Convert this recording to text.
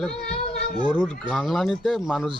গরুর গাংলানিতে মানুষ।